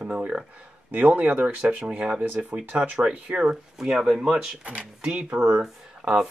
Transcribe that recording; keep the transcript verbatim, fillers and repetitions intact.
Familiar. The only other exception we have is if we touch right here, we have a much deeper uh,